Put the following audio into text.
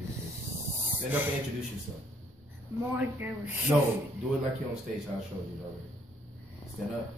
Stand up and introduce yourself. No, do it like you're on stage. I showed you already. Stand up.